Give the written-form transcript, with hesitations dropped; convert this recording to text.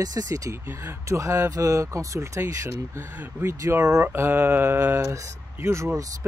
Necessity to have a consultation with your usual.